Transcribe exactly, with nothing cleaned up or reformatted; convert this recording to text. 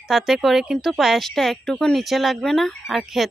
তাতে করে কিন্তু পায়েসটা একটুকু নিচে লাগবে না আর খেতে।